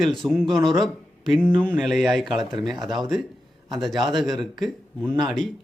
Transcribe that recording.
சுங்கனுற பின்னும் நிலையாய் களத்திரமே. அதாவது அந்த ஜாதகருக்கு முன்னாடி.